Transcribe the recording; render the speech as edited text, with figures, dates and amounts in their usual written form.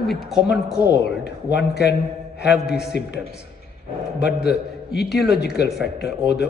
With common cold, one can have these symptoms, but the etiological factor or the